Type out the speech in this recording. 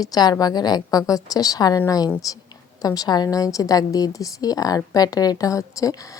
4 ভাগের 1 ভাগ হচ্ছে 9.5 ইঞ্চি। তো আমি 9.5 ইঞ্চি দাগ দিয়ে দিছি। আর পেটের এটা হচ্ছে